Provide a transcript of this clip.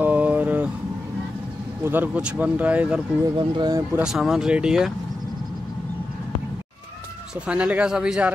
और उधर कुछ बन रहा है, इधर पुए बन रहे हैं, पूरा सामान रेडी है। So finally guys अभी जा रहे।